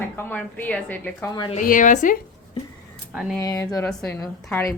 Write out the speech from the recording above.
ખમણ પ્રિય છે એટલે ખમણ લઈ આવ્યા છે. અને જો રસોઈનું થાળી.